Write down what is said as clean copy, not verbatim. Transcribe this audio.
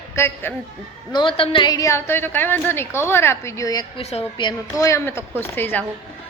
કંઈક નો તમને આઈડિયા આવતો હોય તો કાંઈ વાંધો નહીં, કવર આપી દો 2100 રૂપિયાનું, તોય અમે તો ખુશ થઈ જાહું.